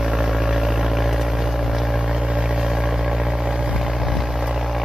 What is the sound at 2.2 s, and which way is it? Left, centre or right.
Vehicle, right.